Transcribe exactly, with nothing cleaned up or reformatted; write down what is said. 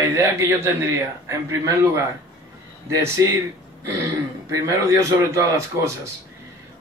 La idea que yo tendría, en primer lugar, decir, primero Dios sobre todas las cosas.